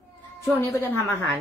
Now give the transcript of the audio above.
ช่วงนี้ก็จะทำอาหาร